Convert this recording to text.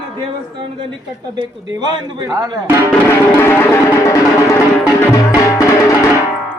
ದೇವಸ್ಥಾನದಲ್ಲಿ ಕಟ್ಟಬೇಕು ದೇವ ಎಂದು ಬೇಡಿಕೊಳ್ಳುತ್ತೇನೆ.